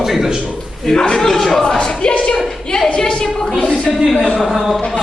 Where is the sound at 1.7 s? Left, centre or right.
Left.